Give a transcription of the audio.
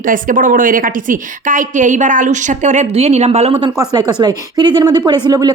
আজকে বড় বড় এরে কাটিছি, কাইটে এইবার আলুর সাথে ওরে ধুয়ে নিলাম ভালো মতন কসলাই কসলাই, ফ্রিজের মধ্যে পড়েছিল বলে।